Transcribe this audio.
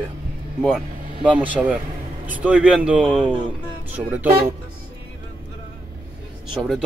Bueno, vamos a ver. Estoy viendo sobre todo.